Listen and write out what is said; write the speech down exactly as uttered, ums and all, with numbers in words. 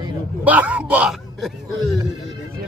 Baba.